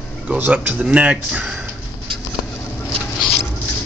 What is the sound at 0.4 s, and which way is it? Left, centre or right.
Speech, right.